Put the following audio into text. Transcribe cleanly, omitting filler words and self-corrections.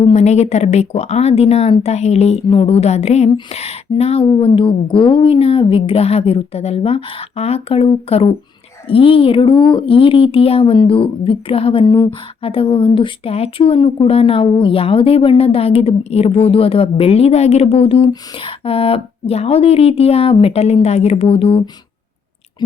ಮನೆಗೆ ತರಬೇಕು ಆ ದಿನ ಅಂತ ಹೇಳಿ ನೋಡುವುದಾದರೆ, ನಾವು ಒಂದು ಗೋವಿನ ವಿಗ್ರಹವಿರುತ್ತದಲ್ವ, ಆಕಳು ಕರು ಈ ಎರಡೂ ಈ ರೀತಿಯ ಒಂದು ವಿಗ್ರಹವನ್ನು ಅಥವಾ ಒಂದು ಸ್ಟ್ಯಾಚುವನ್ನು ಕೂಡ ನಾವು ಯಾವುದೇ ಬಣ್ಣದಾಗಿದ್ದು ಇರ್ಬೋದು ಅಥವಾ ಬೆಳ್ಳಿದಾಗಿರ್ಬೋದು, ಯಾವುದೇ ರೀತಿಯ ಮೆಟಲಿಂದಾಗಿರ್ಬೋದು.